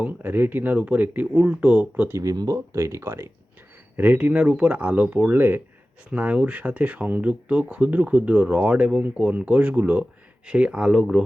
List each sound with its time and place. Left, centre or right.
0.0 s speech: right
2.1 s speech: right
2.7 s speech: right
3.9 s speech: right